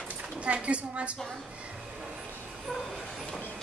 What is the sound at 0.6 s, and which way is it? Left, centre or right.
Speech, right.